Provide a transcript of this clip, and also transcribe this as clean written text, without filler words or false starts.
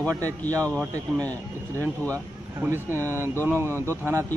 Overtake किया, overtake में accident हुआ। पुलिस दो थाना।